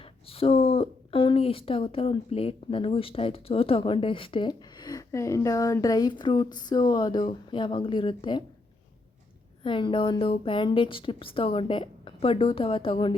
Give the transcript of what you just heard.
So ಅವನಿಗೆ ಇಷ್ಟ ಆಗುತ್ತಲ್ಲ ಒಂದು ಪ್ಲೇಟ್, ನನಗೂ ಇಷ್ಟ ಆಯಿತು, ಸೊ ತೊಗೊಂಡೆ ಅಷ್ಟೇ. And dry fruits ಅದು ಯಾವಾಗಲೂ ಇರುತ್ತೆ. ಆ್ಯಂಡ್ ಒಂದು ಬ್ಯಾಂಡೇಜ್ ಸ್ಟ್ರಿಪ್ಸ್ ತೊಗೊಂಡೆ, ಪಡ್ಡು ತವ ತೊಗೊಂಡಿದ್ದೆ.